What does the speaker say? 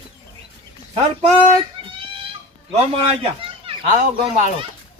સરપંચ, ગામમાં આવી ગયા. આવો ગમ વાળો.